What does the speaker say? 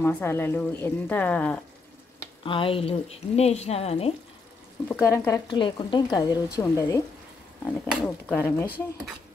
మసాలాలు, ఎంత ఆయిల్ ఎన్ని వేసినా కానీ ఉప్పు కారం కరెక్ట్ లేకుంటే ఇంకా అది రుచి ఉండదు. అందుకని ఉప్పు కారం వేసి.